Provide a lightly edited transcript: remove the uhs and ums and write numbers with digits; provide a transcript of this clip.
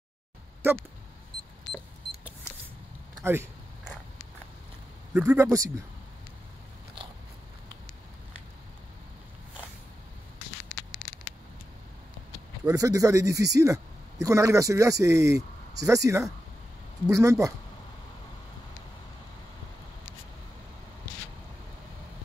Top. Allez. Le plus bas possible. Tu vois, le fait de faire des difficiles, et qu'on arrive à celui-là, c'est facile, hein. Tu bouges même pas.